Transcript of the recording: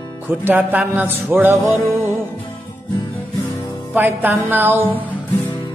खुट्टा तान्न छोड बरु पाइप तान्न आऊ।